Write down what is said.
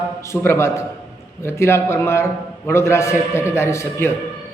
સુપ્રભાતમ. રતિલાલ પરમાર, વડોદરા શહેર તકેદારી સભ્ય.